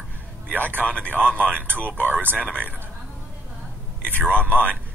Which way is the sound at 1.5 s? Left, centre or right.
Right.